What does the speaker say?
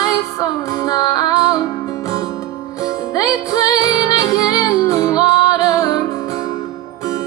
For now. They play naked in the water.